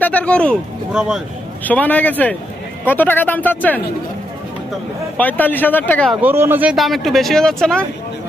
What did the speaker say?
তাদের গরু সমান হয়ে গেছে। কত টাকা দাম চাচ্ছেন? 45,000 টাকা। গরু অনুযায়ী দাম একটু বেশি হয়ে যাচ্ছে না?